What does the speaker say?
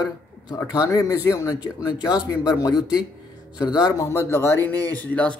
98 में से 49 मेंबर मौजूद थे। सरदार मोहम्मद लगारी ने इस इजलास।